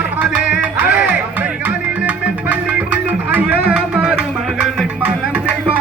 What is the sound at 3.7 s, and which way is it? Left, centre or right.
Music, centre.